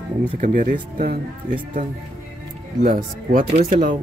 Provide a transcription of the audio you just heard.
Vamos a cambiar esta, las cuatro de este lado.